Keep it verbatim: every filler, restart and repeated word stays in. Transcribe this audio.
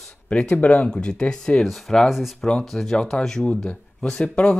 Preto e branco, de terceiros, frases prontas de autoajuda. Você provavelmente